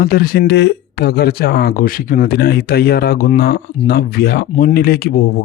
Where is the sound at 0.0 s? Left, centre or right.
Left.